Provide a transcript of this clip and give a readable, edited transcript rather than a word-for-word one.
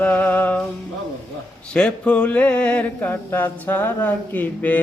সে ফুলের কাঁটা ছাড়া কি।